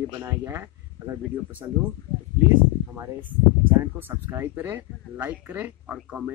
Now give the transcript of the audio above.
बनाया गया है। अगर वीडियो पसंद हो तो प्लीज़ हमारे चैनल को सब्सक्राइब करें, लाइक करें और कमेंट।